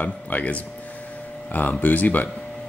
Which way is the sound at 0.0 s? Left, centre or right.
Left.